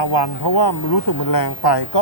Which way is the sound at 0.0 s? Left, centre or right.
Left.